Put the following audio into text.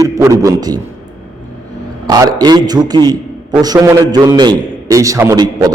পরিপন্থী। আর এই ঝুঁকি প্রশমনের জন্যেই এই সামরিক।